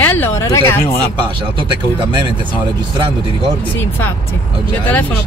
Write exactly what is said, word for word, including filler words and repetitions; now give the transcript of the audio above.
E allora, ragazzi, non ha pace, l'altra volta è caduta a me mentre stavo registrando, ti ricordi? Sì, infatti. Il mio telefono.